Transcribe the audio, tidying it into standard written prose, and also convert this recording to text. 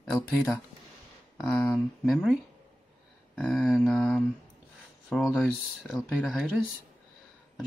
Elpida memory. And for all those Elpida haters, I